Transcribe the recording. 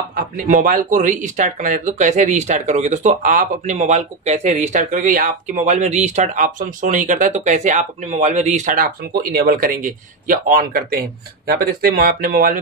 आप अपने मोबाइल को रीस्टार्ट करना चाहते हो तो कैसे रीस्टार्ट करोगे? दोस्तों आप अपने मोबाइल को कैसे रीस्टार्ट करोगे, या आपके मोबाइल में restart option show नहीं करता है तो कैसे आप अपने मोबाइल में रीस्टार्ट ऑप्शन को इनेबल करेंगे या ऑन करते हैं। यहाँ पे देखते हैं मैं अपने मोबाइल में।